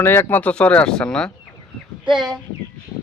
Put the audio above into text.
একমাত্র চরে আসছেন না? তে।